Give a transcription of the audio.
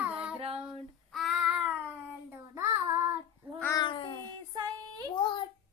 The ground. And the What a sight! What?